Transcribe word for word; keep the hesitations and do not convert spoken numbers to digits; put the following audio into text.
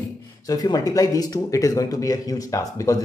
So if you multiply these two, it is going to be a huge task because